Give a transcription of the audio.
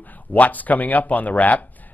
What's coming up on The Wrap.